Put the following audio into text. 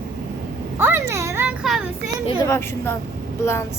Anne, ben kahve sevmiyorum. Ya da bak şundan. Blend.